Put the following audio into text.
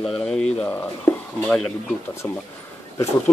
Della mia vita, magari la più brutta, insomma. Per fortuna.